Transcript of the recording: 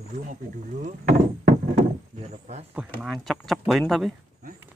Dulu ngopi dulu biar lepas. Wah, nancep cep bain tapi.